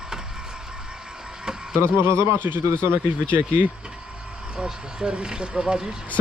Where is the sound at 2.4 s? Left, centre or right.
Right.